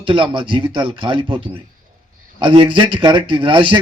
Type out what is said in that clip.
మా జీవితాలు కాలిపోతున్నాయి. అది ఎగ్జాక్ట్ కరెక్ట్. ఇది రాజశేఖర్.